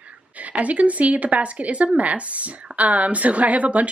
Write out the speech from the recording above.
As you can see, the basket is a mess. So I have a bunch